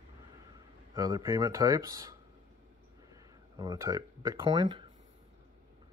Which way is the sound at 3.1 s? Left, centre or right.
Centre.